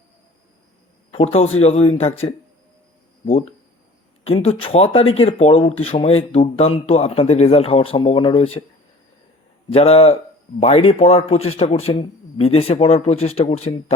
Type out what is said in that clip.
Fourth হাউসে যতদিন থাকছে বুধ, কিন্তু 6 তারিখের পরবর্তী সময়ে দুর্দান্ত আপনাদের রেজাল্ট হওয়ার সম্ভাবনা রয়েছে। যারা বাইরে পড়ার প্রচেষ্টা করছেন, বিদেশে পড়ার প্রচেষ্টা করছেন,